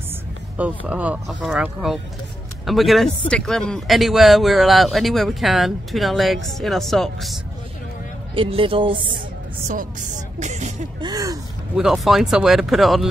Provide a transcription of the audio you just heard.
Of our alcohol, and we're going to stick them anywhere we're allowed, anywhere we can, between our legs, in our socks, in Lidl's socks. We've got to find somewhere to put it on.